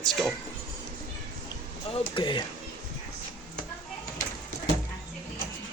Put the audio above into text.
Let's go. Okay.